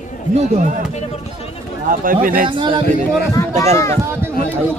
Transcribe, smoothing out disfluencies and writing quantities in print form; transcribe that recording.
No good. 5 minutes, 5 minutes. Tagal pa.